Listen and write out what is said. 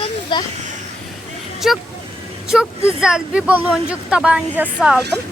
Çok çok güzel bir baloncuk tabancası aldım.